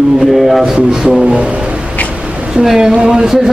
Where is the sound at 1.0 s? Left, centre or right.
Right.